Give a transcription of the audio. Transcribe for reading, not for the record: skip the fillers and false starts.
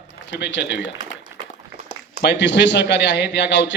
शुभेच्छा देऊया. माझे तिसरे सहकारी आहेत या गावचे.